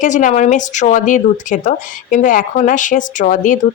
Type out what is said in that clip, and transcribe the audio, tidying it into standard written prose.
দেখেছিলে আমার মেয়ে স্ট্র দিয়ে দুধ খেত, কিন্তু এখন আর সে স্ট্র দিয়ে দুধ।